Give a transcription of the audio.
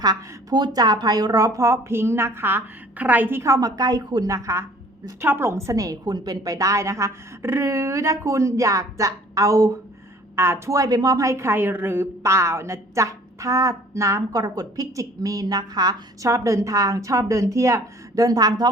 คะพูดจาไพเราะเพราะพริ้งนะคะ ใครที่เข้ามาใกล้คุณนะคะ ชอบหลงเสน่ห์คุณเป็นไปได้นะคะ หรือถ้าคุณอยากจะเอา ถ้วยไปมอบให้ใครหรือเปล่านะจ๊ะธาตุน้ำกรกฎพิจิกมีนนะคะ ชอบเดินทางชอบเดินเที่ยวเดินทางท่อง